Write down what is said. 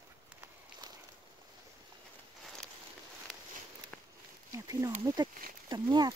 เนี่ยพี่น้อง มีแต่ตำแย